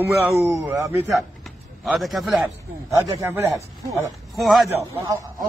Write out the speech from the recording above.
مثال، هذا كان في الحبس، هذا كان في الحبس، خو هذا.